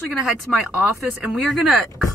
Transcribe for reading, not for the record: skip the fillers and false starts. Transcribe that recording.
We're gonna head to my office and we are gonna